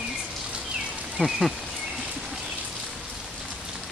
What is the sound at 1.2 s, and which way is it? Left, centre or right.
Speech, centre.